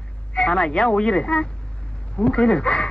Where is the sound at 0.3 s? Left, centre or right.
Left.